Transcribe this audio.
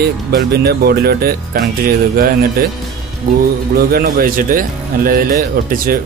ബൾബിന്റെ ബോർഡിലോട്ട് connect ചെയ്ത് വെക്കുക. എന്നിട്ട് ഗ്ലൂ ഗൺ ഉപയോഗിച്ചിട്ട് നല്ല രീതിയിൽ ഒട്ടിച്ച്.